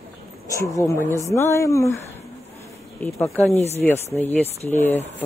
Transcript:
Чего мы не знаем. И пока неизвестно, есть ли.